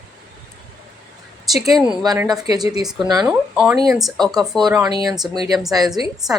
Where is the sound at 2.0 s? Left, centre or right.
Centre.